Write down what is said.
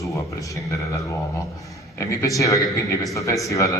A prescindere dall'uomo. E mi piaceva che quindi questo festival